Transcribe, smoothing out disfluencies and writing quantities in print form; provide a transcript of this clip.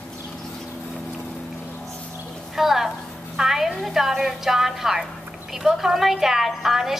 Hello, I am the daughter of John Hart. People call my dad Honest.